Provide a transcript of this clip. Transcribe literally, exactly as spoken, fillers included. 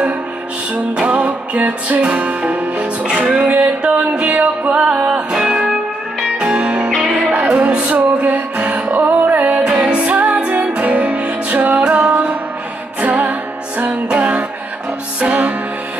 순 없겠지. 소중했던 기억과 마음속에 오래된 사진들처럼 다 상관없어.